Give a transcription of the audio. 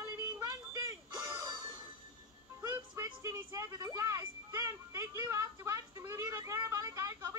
Only mean one thing. Poop switched Timmy's head with the flies. Then they flew off to watch the movie in a parabolic arc over.